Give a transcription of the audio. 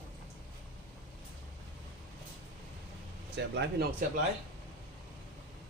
แซ่บหลายพี่น้องแซ่บหลาย.